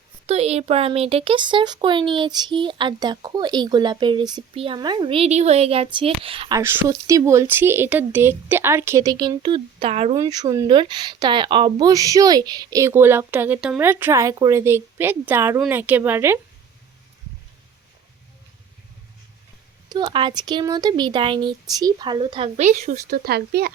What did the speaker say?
তো এরপর আমি এটাকে সার্ভ করে নিয়েছি। আর দেখো, এই গোলাপের রেসিপি আমার রেডি হয়ে গেছে। আর সত্যি বলছি, এটা দেখতে আর খেতে কিন্তু দারুণ সুন্দর। তাই অবশ্যই এই গোলাপটাকে তোমরা ট্রাই করে দেখবে, দারুণ একেবারে। তো আজকের মতো বিদায় নিচ্ছি। ভালো থাকবে, সুস্থ থাকবে।